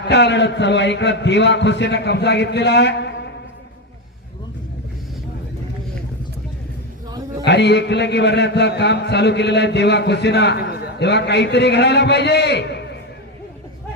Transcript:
लढत चालू आहे. इकडं देवा खोसेनं कब्जा घेतलेला आहे आणि एकलंगी भरण्याचं काम चालू केलेलं आहे देवा खोसेना. तेव्हा काहीतरी घडायला पाहिजे.